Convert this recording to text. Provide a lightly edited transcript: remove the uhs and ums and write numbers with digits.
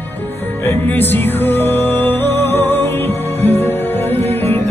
Em nghe gì không?